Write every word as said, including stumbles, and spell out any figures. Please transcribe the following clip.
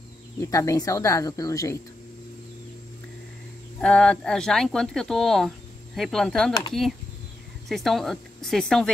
E tá bem saudável pelo jeito. Uh, já enquanto que eu tô replantando aqui, vocês estão vocês estão vendo.